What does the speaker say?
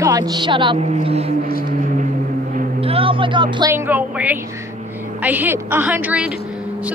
God, shut up. Oh my god, plane, go away. I hit 100.